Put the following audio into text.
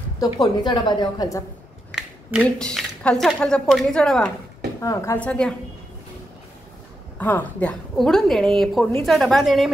तो फोडणीचा डबा द्या हो खालचा, मीठ खालचा, खालचा फोडणीचा डबा, हां खालचा द्या, हां द्या. उघडून देणे, फोडणीचा डबा देणे.